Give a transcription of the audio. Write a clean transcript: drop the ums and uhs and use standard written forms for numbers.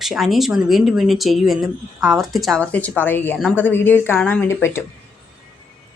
പക്ഷേ അനീഷ് വന്ന് വീണ്ടും വീണ്ടും ചെയ്യൂ എന്ന് ആവർത്തിച്ച് ആവർത്തിച്ച് പറയുകയാണ്. നമുക്കത് വീഡിയോയിൽ കാണാൻ വേണ്ടി പറ്റും.